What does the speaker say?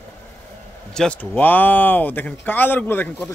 Just wow, দেখেন কালারগুলো দেখেন কত।